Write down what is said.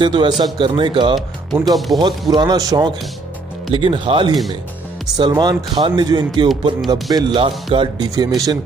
तो ऐसा करने का उनका बहुत पुराना शौक है, लेकिन हाल ही में सलमान खान ने जो इनके ऊपर 90 लाख का डिफेमेशन